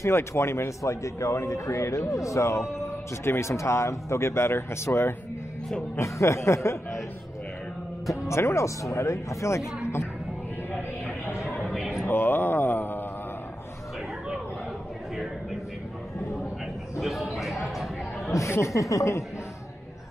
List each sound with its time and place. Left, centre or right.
0.0 s speech: left
5.9 s speech: left
8.1 s speech: left
10.7 s a sound: left
12.1 s mantra: left
17.0 s a sound: centre
18.3 s speech: left